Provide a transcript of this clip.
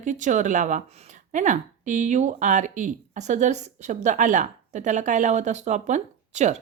की चर लावा, है ना. TURE असं जर शब्द आला तर त्याला काय लावत असतो आपण? चर.